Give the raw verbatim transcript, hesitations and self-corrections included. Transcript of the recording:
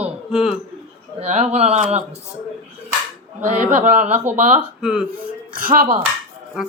হুম। এখন রান্না করছে, এইভাবে রান্না করবা, হুম। খাবা।